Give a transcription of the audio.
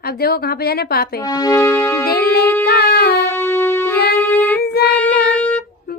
अब देखो कहाँ पे जाना है, पा पे। दिल का।